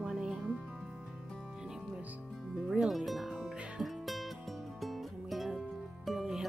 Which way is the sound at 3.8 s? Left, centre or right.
Centre.